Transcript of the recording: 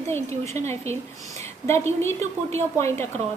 The intuition, I feel that you need to put your point across.